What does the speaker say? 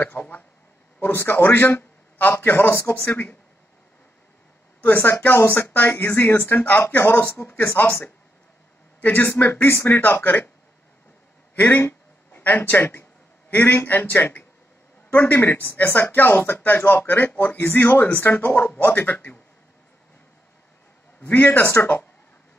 रखा हुआ है और उसका ओरिजिन आपके हॉरोस्कोप से भी है। तो ऐसा क्या हो सकता है इजी इंस्टेंट आपके हॉरोस्कोप के हिसाब से कि जिसमें 20 मिनट आप करें hearing and chanting, hearing and chanting 20 minutes, ऐसा क्या हो सकता है जो आप करें और इजी हो, इंस्टेंट हो और बहुत इफेक्टिव हो। We at Astrotalk.